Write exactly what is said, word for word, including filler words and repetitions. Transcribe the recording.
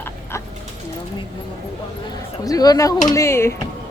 Maraming mga buwang na sa Siguro nang huli.